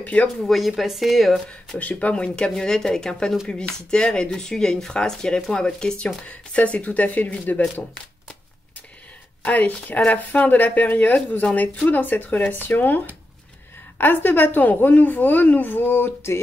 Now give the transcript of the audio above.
Puis hop, vous voyez passer, je sais pas moi, une camionnette avec un panneau publicitaire et dessus, il y a une phrase qui répond à votre question. Ça, c'est tout à fait le 8 de bâton. Allez, à la fin de la période, vous en êtes où dans cette relation? As de bâton, renouveau, nouveauté.